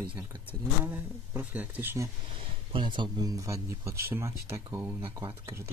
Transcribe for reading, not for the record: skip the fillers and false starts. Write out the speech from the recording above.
Na przykład codziennie, ale profilaktycznie polecałbym 2 dni potrzymać taką nakładkę, że tak.